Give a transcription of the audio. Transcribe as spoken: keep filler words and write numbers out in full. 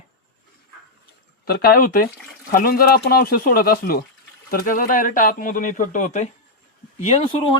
तर काय होतंय, खालून जर आपण औषध सोडत असलो तर त्याचा डायरेक्ट आतमधून इफेक्ट होतोय. येण सुरू.